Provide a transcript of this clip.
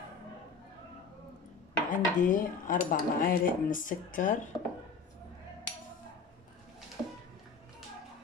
وعندي 4 معالق من السكر.